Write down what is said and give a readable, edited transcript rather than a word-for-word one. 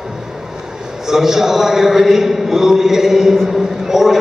So inshallah, get ready. We will be getting organized.